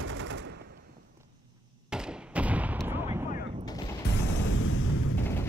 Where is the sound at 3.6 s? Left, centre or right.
Centre.